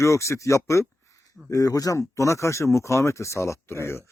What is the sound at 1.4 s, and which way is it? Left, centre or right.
Speech, left.